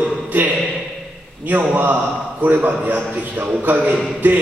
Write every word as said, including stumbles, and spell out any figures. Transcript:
で、日本はこれまでやってきたおかげで。